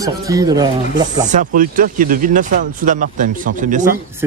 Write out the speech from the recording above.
Sortie de leur plant. C'est un producteur qui est de Villeneuve-sous-Dammartin, il me semble, c'est bien ça? Oui, c'est